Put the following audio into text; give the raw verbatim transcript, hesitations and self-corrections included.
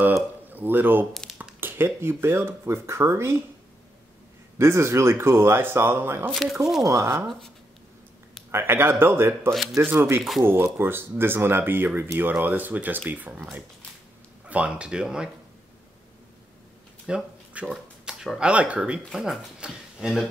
Little kit you build with Kirby. This is really cool. I saw them like, okay, cool. Uh, I, I gotta build it, but this will be cool. Of course, this will not be a review at all. This would just be for my fun to do. I'm like, yeah, sure, sure. I like Kirby. Why not? And the